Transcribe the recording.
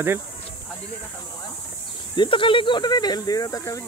Del. Dito kaligo na rin, Del. Dito kaligo.